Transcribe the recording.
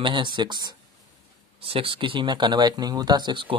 में है 6, 6 किसी में कन्वर्ट नहीं होता, 6 को।